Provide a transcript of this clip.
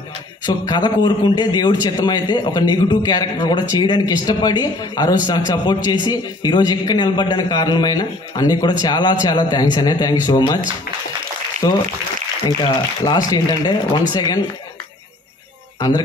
So కథ కోరుకుంటే దేవుడి చిత్తమైతే ఒక నెగిటివ్ క్యారెక్టర్ కూడా చేయడానికి ఇష్టపడి ఆ రోజు నాకు సపోర్ట్ చేసి ఈరోజు ఇక్కడ నిలబడ్డానికి కారణమైన అన్నీ కూడా చాలా చాలా thanks అనే, thank you so much. So ఇంకా లాస్ట్ ఏంటంటే వన్స్ అగైన్ అందరికి.